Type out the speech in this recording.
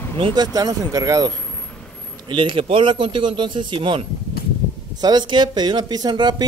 Nunca están los encargados. Y le dije, ¿puedo hablar contigo entonces, Simón? ¿Sabes qué? Pedí una pizza en Rappi.